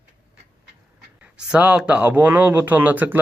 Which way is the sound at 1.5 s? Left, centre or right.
Centre.